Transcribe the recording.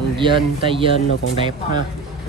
Dên tay dên rồi còn đẹp ha.